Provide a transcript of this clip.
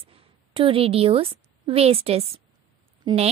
to reduce wastes. Next.